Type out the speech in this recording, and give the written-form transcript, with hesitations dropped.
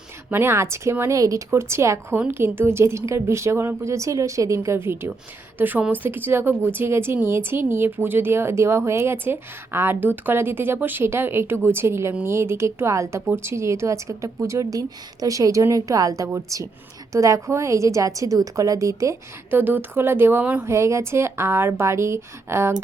মানে আজকে মানে এডিট করছি এখন, কিন্তু যেদিনকার বিশ্বকর্মা পুজো ছিল সেদিনকার ভিডিও। তো সমস্ত কিছু দেখো গুছিয়ে গেছি নিয়েছি, নিয়ে পুজো দেওয়া দেওয়া হয়ে গেছে। আর দুধ কলা দিতে যাব সেটা একটু গুছিয়ে নিলাম, নিয়ে এদিকে একটু আলতা পরছি, যেহেতু আজকে একটা পুজোর দিন, তো সেই জন্য একটু আলতা পরছি। তো দেখো এই যে যাচ্ছি দুধ কলা দিতে, তো দুধ কলা দেওয়া আমার হয়ে গেছে। আর বাড়ি।